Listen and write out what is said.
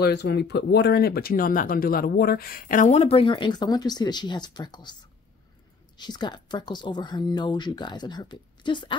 When we put water in it, but you know I'm not going to do a lot of water. And I want to bring her in because I want you to see that she has freckles. She's got freckles over her nose, you guys, and her face. Just